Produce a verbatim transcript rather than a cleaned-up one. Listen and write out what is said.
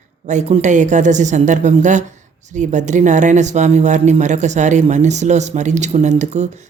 వైకుంఠ ఏకాదశి సందర్భంగా శ్రీ బద్రీనారాయణ స్వామి వారిని మరొకసారి మనసులో స్మరించుకున్నందుకు.